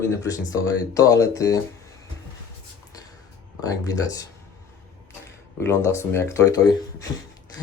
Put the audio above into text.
Kabiny prysznicowej, toalety. No jak widać, wygląda w sumie jak toi toi.